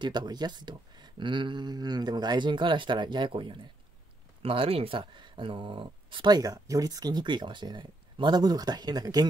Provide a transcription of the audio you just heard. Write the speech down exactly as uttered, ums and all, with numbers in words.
て言った方が言いやすいと。うーん、でも外人からしたらややこいよね。まあ、ある意味さ、あのースパイが寄り付きにくいかもしれない。学ぶのが大変だから、言